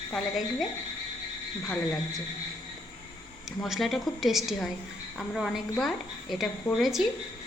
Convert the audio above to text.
তাহলে দেখবে ভালো লাগছে। মশলাটা খুব টেস্টি হয়। আমরা অনেকবার এটা করেছি।